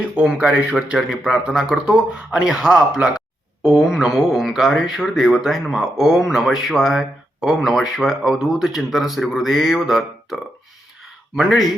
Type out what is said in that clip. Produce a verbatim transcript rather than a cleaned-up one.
ओंकारेश्वर चरणी प्रार्थना करतो आणि हा आपला ओम नमो ओंकारेश्वर देवताय नमः. ओम नमः शिवाय, ओम नमः शिवाय. अवधूत चिंतन श्री गुरुदेव दत्त. मंडळी.